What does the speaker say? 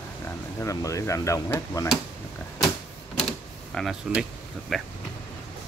Dàn rất là mới, dàn đồng hết vào này, Panasonic rất đẹp.